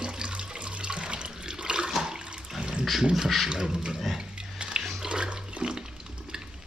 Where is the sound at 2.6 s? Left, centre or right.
Right.